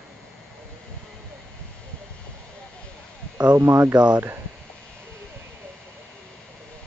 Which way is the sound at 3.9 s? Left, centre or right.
Right.